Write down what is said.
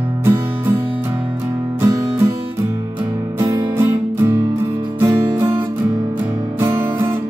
(no speech)